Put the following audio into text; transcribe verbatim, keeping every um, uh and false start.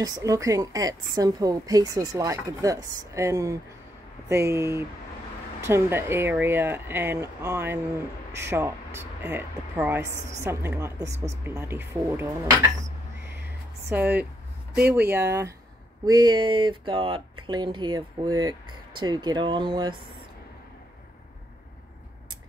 Just looking at simple pieces like this in the timber area, and I'm shocked at the price. Something like this was bloody four dollars. So there we are. We've got plenty of work to get on with.